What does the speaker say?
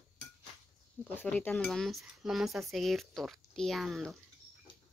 Pues ahorita nos vamos a seguir torteando.